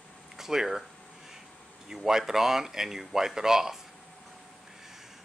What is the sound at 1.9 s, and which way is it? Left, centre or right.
Speech, centre.